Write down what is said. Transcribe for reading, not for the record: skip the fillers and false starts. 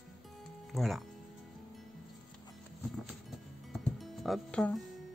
Voilà. Hop.